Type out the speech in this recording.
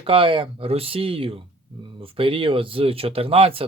Чекає Росію в період з 14